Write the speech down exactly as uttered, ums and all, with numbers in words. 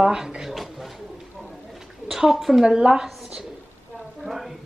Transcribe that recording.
Black top from the last.